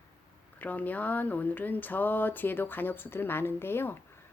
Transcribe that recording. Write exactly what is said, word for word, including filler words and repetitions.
그러면 오늘은 저 뒤에도 관엽수들 많은데요.